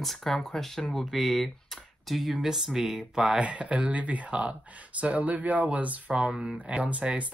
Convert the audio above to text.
Instagram question will be, Do You Miss Me by Olivia. So Olivia was from Beyonce.